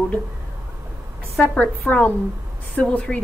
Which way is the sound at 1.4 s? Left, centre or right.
Centre.